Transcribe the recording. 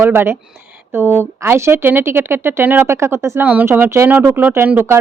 মঙ্গলবারে। তো আইসে ট্রেনের টিকিট কেটে ট্রেনের অপেক্ষা করতেছিলাম, এমন সময় ট্রেনও ঢুকলো। ট্রেন ঢোকার